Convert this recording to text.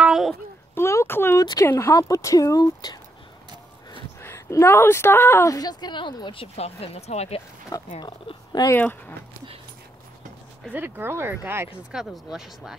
Blue Cludes can hump a toot. No, stop. I'm just getting all the wood chips off him. That's how I get. Here. There you go. Is it a girl or a guy? Because it's got those luscious lashes.